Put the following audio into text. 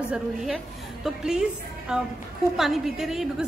ज़रूरी है। तो प्लीज़ खूब पानी पीते रहिए because.